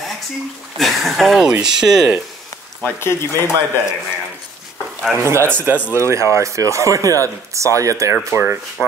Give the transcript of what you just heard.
Holy shit. My kid, you made my day, man. I mean, that's literally how I feel when I saw you at the airport.